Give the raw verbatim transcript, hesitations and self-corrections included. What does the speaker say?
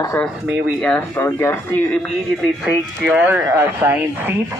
May we ask all guests to immediately take your assigned seats.